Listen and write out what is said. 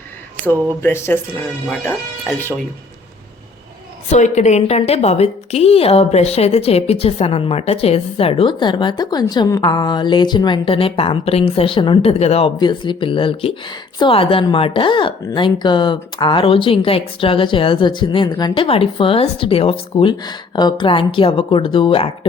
So brush చేస్తున్నాను అనమాట. I show you. So ఇక్కడ ఏంటంటే భవిత్కి బ్రష్ అయితే చేపించేసాను అనమాట, చేసేసాడు. తర్వాత కొంచెం లేచిన వెంటనే ప్యాంపరింగ్ సెషన్ ఉంటుంది కదా ఆబ్వియస్లీ పిల్లలకి. సో అదనమాట. ఇంకా ఆ రోజు ఇంకా ఎక్స్ట్రాగా చేయాల్సి వచ్చింది, ఎందుకంటే వాడి first day of school, cranky అవ్వకూడదు, యాక్టివ్.